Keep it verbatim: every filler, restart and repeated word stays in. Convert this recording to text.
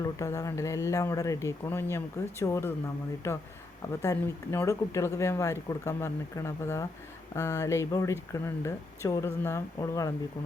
കേട്ടോ. അതാ കണ്ടില്ലേ, എല്ലാം ഇവിടെ റെഡി ആയിക്കണു. ഇനി നമുക്ക് ചോറ് തിന്നാൽ മതി കേട്ടോ. അപ്പോൾ തൻവിനോട് കുട്ടികൾക്ക് വേഗം വാരി കൊടുക്കാൻ പറഞ്ഞിരിക്കണം. അപ്പോൾ അതാ ലൈബ ഇവിടെ ഇരിക്കണുണ്ട്, ചോറ് തിന്നാൻ ഓള് വിളമ്പിക്കണു.